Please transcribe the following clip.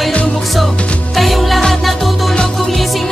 Lumukso. Kayong lahat natutulog, gumising.